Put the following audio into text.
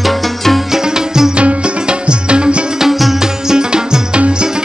(no speech)